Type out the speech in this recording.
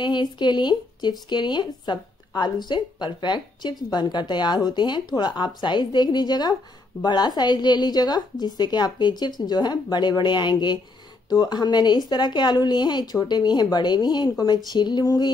हैं इसके लिए, चिप्स के लिए सब आलू से परफेक्ट चिप्स बनकर तैयार होते हैं। थोड़ा आप साइज़ देख लीजिएगा, बड़ा साइज़ ले लीजिएगा, जिससे कि आपके चिप्स जो है बड़े बड़े आएंगे। तो मैंने इस तरह के आलू लिए हैं, छोटे भी हैं बड़े भी हैं। इनको मैं छील लूँगी।